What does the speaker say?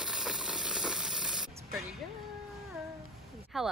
It's pretty good. Hello.